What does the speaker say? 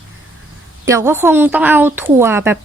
เดี๋ยวก็คงต้องเอาถั่วแบบ